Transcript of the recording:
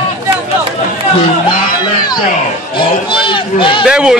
Do not let go. All the way through. They will.